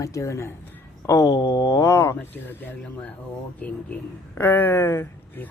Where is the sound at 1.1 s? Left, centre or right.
Left.